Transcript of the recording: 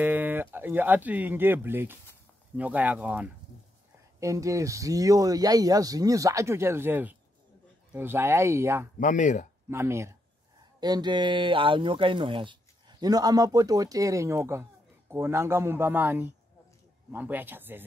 Ati ngeblack nyoka yakaona, ende zviyo yaiya zvinyi zvacho chaizvo chaizvo zvayaiya. Mamera. Mamera. Ende nyoka inoyazve ino amapoto otere nyoka konanga mumba mani mambo yaChazeze.